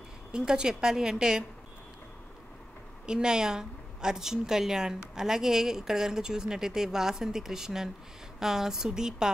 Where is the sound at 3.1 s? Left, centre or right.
Centre.